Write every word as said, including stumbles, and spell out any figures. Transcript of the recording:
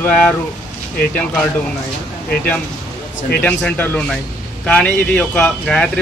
ఇరవై ఆరు ATM card ఉన్నాయి, ఏటీఎం ఏటీఎం సెంటర్లు ఉన్నాయి. కానీ ఇది ఒక గాయత్రి.